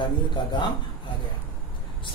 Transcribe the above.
ग्रामीण का गांव आ गया।